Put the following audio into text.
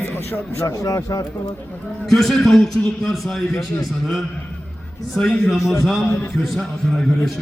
Köse Tavukçuluklar sahibi iş insanı Sayın Ramazan Köse adına güreşiyor.